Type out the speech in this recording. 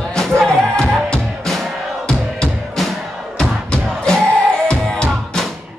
Yeah!